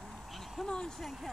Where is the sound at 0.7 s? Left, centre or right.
Centre.